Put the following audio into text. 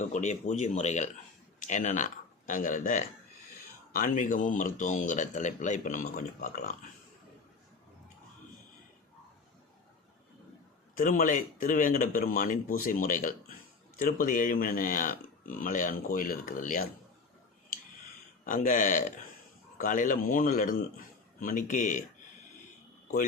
கூடிய பூஜை முறைகள் என்னென்னங்கிறத ஆன்மீகமும் மருத்துவங்கிற தலைப்பில் இப்போ நம்ம கொஞ்சம் பார்க்கலாம். திருமலை திருவேங்கட பெருமானின் பூசை முறைகள். திருப்பதி ஏழுமலையான் கோயில் இருக்குது இல்லையா, அங்கே காலையில் 3 மணிக்கு கோயில்.